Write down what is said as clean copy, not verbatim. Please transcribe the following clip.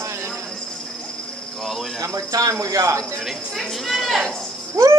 Go all the way down. How much time we got? Ready? 6 minutes! Woo!